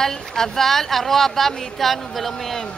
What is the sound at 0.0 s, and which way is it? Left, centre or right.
Speech, centre.